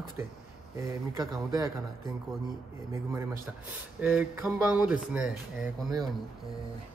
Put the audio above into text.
くて、3日間穏やかな天候に恵まれました。看板をですね、このように、